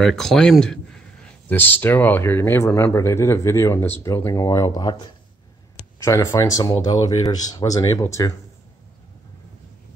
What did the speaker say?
I climbed this stairwell here. You may have remembered I did a video in this building a while back, trying to find some old elevators. Wasn't able to.